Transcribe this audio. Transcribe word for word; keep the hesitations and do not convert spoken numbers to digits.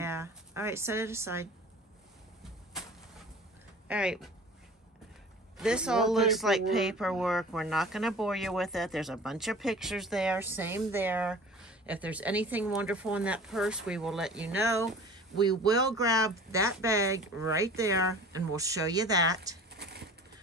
Yeah. All right, set it aside. All right. This all looks like paperwork. We're not gonna bore you with it. There's a bunch of pictures there. Same there. If there's anything wonderful in that purse, we will let you know. We will grab that bag right there and we'll show you that.